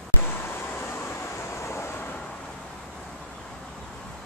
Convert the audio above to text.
(no speech)